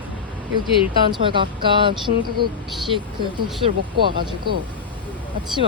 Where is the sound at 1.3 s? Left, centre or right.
Centre.